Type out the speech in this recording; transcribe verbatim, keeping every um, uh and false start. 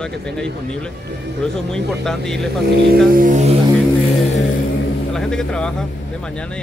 Que tenga disponible. Por eso es muy importante y le facilita a la gente, a la gente que trabaja de mañana.